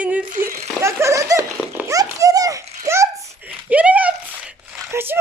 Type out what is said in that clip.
Yakaladım. Yat yere. Yat. Yere yat. Kaçma.